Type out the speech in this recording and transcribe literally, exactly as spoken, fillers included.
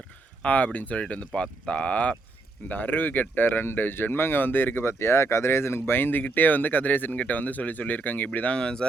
அப்படின்னு சொல்லிட்டு வந்து பார்த்தா, இந்த அறிவு கெட்ட ரெண்டு ஜென்மங்க வந்து இருக்குது பார்த்தியா, கதிரேசனுக்கு பயந்துக்கிட்டே வந்து கதிரேசன் கிட்ட வந்து சொல்லி சொல்லியிருக்காங்க, இப்படி தாங்க சார்.